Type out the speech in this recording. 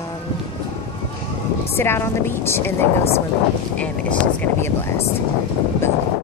sit out on the beach and then go swimming, and it's just gonna be a blast. Boom.